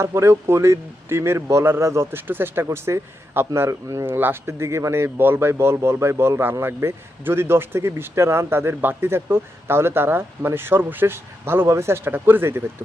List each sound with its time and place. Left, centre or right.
0.0 s a man's voice: right
2.6 s a man's voice: right
4.0 s a man's voice: right